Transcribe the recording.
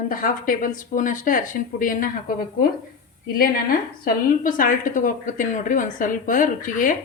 ಒಂದು half table spoon ಅಷ್ಟೇ ಅರಿಶಿನ ಪುಡಿಯನ್ನು ಹಾಕೋಬೇಕು. ಇಲ್ಲೇ ನಾನು ಸ್ವಲ್ಪ ಸಾಲ್ಟ್ ತೊಗೋತೀನಿ ನೋಡ್ರಿ, ಒಂದು ಸ್ವಲ್ಪ ರುಚಿಗೆ.